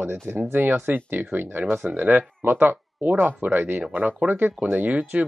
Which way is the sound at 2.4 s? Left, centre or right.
Right.